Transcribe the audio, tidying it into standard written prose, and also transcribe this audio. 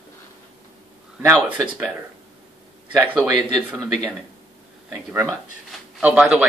Now it fits better. Exactly the way it did from the beginning. Thank you very much. Oh, by the way,